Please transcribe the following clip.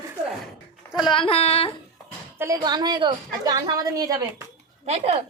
চলো আনহা, চলো এগো, আনহা এগো, আজকে আনহা আমাদের নিয়ে যাবে, তাই তো?